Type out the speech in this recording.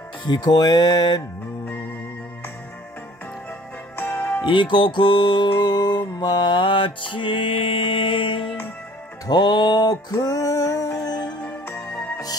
聞こえぬ異国町遠く。